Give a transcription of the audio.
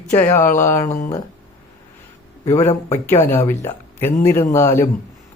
മരിച്ചയാളാണെന്ന് വിവരം വയ്ക്കാനാവില്ല. എന്നിരുന്നാലും.